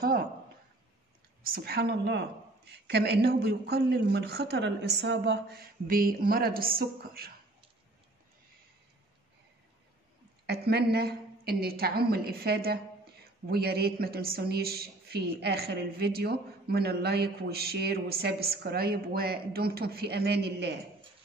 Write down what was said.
سبحان الله. كما أنه بيقلل من خطر الإصابة بمرض السكر. أتمنى أن تعم الإفادة، ويا ريت ما تنسونيش في آخر الفيديو من ال like وال share و subscribe، ودمتم في أمان الله.